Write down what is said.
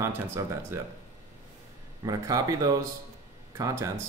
Contents of that zip. I'm going to copy those contents.